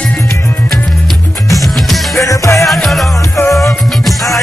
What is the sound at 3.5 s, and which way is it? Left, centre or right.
Music, left.